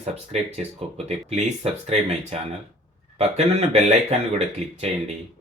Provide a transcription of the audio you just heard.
Subscribe చేసుకోకపోతే please subscribe my channel. పక్కనున్న bell ఐకాన్ని కూడా క్లిక్ చేయండి.